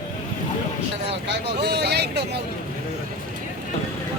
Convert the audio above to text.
काय भाव? या इकडं.